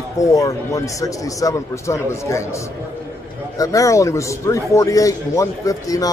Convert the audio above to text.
4 and won 67% of his games. At Maryland, he was 348 and 159.